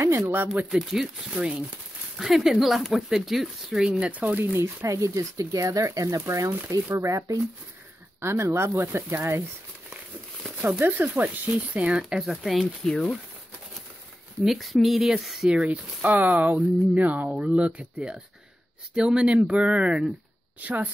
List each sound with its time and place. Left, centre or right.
0.7 s speech: centre; by 4.6 s right
4.8 s speech: right
8.2 s speech: right
10.6 s speech: right
12.0 s speech: centre
12.8 s speech: centre
14.4 s speech: centre
15.5 s speech: centre